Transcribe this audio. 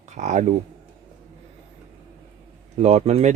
ขาดู หลอดมันไม่